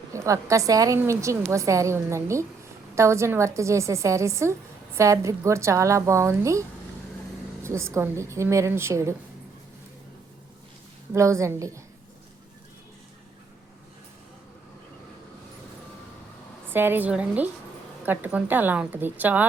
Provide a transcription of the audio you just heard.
ఒక్క శారీని మించి ఇంకో శారీ ఉందండి. 1000 వర్త్ చేసే శారీస్. ఫ్యాబ్రిక్ కూడా చాలా బాగుంది, చూసుకోండి. ఇది maroon shade blouse అండి. శారీ చూడండి, కట్టుకుంటే అలా ఉంటుంది. చాలా.